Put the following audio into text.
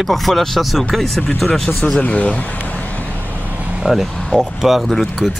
Et parfois la chasse aux coqs, c'est plutôt la chasse aux éleveurs. Allez, on repart de l'autre côté.